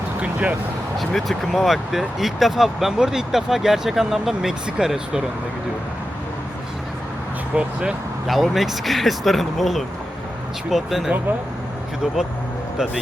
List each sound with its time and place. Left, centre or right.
0.2 s music: centre
0.9 s speech: centre
7.5 s speech: centre
8.3 s speech: centre